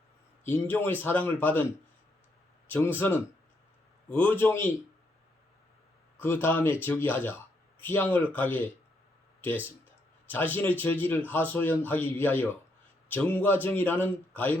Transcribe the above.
인종의 사랑을 받은 정선은 어종이 그 다음에 즉위하자 귀양을 가게 되었습니다. 자신의 처지를 하소연하기 위하여 정과정이라는 가요를.